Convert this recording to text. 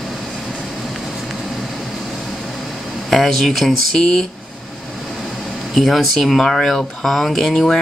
As you can see, you don't see Mario Pong anywhere.